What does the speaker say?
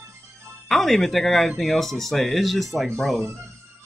I don't even think I got anything else to say. It's just like, bro.